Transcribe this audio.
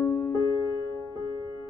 (no speech)